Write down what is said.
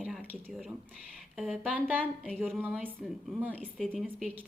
Merak ediyorum. Benden yorumlamayı istediğiniz bir kitap.